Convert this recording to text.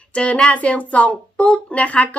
เจอหน้าเซียงซองปุ๊บนะคะ